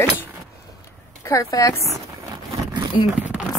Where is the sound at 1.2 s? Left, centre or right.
Left.